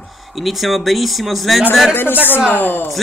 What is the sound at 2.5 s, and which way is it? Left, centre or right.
Speech, left.